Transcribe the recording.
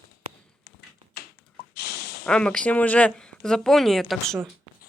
А, Максим уже заповнює, так що.